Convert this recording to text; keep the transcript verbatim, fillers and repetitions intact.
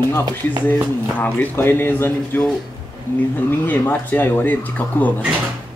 Umwaka ushize ntabwo yitwaye neza, nibyo. Ni ni nk'iyo match yayo warebye ikakubabaza?